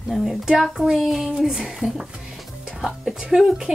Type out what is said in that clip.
Now we have ducklings, toucans.